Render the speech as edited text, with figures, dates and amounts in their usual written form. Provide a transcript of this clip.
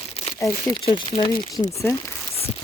Erkek çocukları içinse.